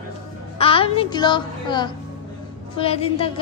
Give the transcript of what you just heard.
आप निकलो। पूरा दिन तक।